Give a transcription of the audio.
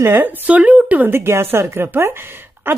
இல்ல சொல்யூட் வந்து கேஸா இருக்கிறப்ப.